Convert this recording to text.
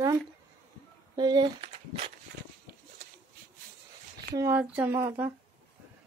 Böyle şunu atacağım abi.